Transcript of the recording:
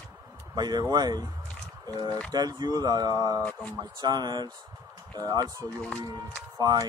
By the way, tell you that on my channels also you will find.